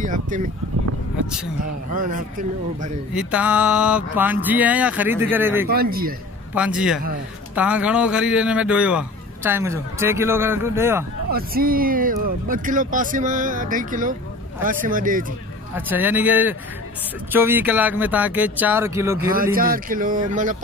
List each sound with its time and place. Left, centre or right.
0.0 s speech: right
2.0 s speech: right
3.2 s speech: centre
5.7 s speech: right
6.5 s speech: centre
11.3 s speech: right
15.7 s speech: centre
19.3 s speech: right